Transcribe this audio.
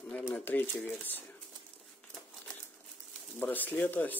Наверное, третья версия браслета.